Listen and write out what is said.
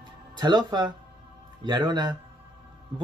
Talofa, Iorana.